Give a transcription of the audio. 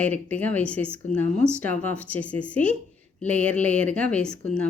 డైరెక్ట్గా వేసేసుకుందాము. Stove off చేసేసి లేయర్ లేయర్గా వేసుకుందాము.